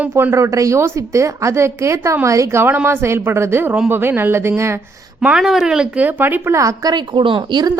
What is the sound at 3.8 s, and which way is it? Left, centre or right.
Speech, right.